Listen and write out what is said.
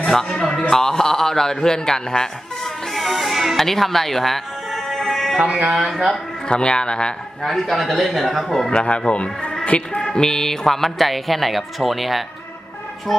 เนาะอ๋อเราเป็นเพื่อนกันฮะ อันนี้ทำอะไรอยู่ฮะ ทำงานครับ ทำงานนะฮะ งานที่กำลังจะเล่นเนี่ยแหละครับผม นะครับผม คิดมีความมั่นใจแค่ไหนกับโชว์นี้ฮะ โช